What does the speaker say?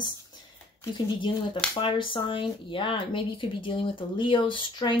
You can be dealing with a fire sign. Yeah, maybe you could be dealing with a Leo, strength.